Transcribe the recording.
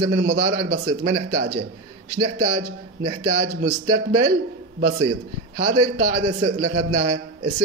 زمن المضارع البسيط ما نحتاجه. إيش نحتاج؟ نحتاج مستقبل بسيط. هذه القاعدة اللي أخذناها.